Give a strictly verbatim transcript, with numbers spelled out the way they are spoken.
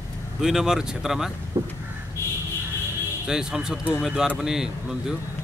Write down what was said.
दुई नम्बर क्षेत्रमा चाहिँ संसदको उम्मेदवार पनि हुनुहुन्थ्यो।